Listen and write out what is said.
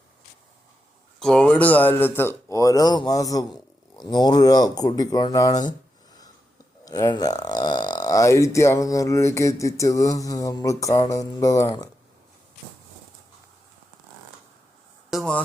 Covid കാലത്ത് ഓരോ മാസം 100 രൂപ കൂട്ടിക്കൊണ്ടാണ് 1600-ലേക്ക് എത്തിച്ചത് നമ്മൾ കാണേണ്ടതാണ്.